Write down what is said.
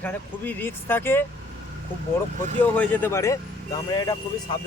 এখানে খুবই রিস্ক থাকে, খুব বড় ক্ষতিও হয়ে যেতে পারে। তো আমরা এটা খুবই সাবধান।